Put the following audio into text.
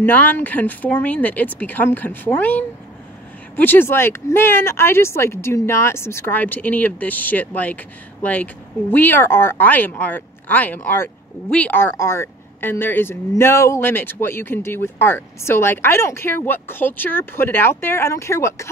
Non-conforming that it's become conforming? Which is like, man, I just like do not subscribe to any of this shit. Like we are art, I am art, I am art, we are art, and there is no limit to what you can do with art. So like, I don't care what culture put it out there. I don't care what